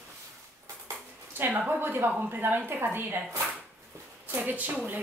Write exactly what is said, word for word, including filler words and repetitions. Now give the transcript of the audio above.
Cioè, ma poi poteva completamente cadere. Cioè, che ci vuole?